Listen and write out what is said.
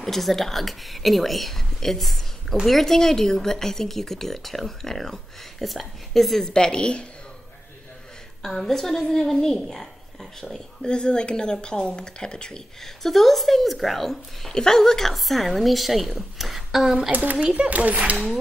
Which is a dog. Anyway, it's a weird thing I do, but I think you could do it too. I don't know. It's fine. This is Betty. This one doesn't have a name yet, actually. But this is like another palm type of tree. So those things grow. If I look outside, let me show you. I believe it was